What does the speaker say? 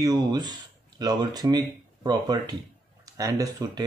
Use logarithmic property and a suitable.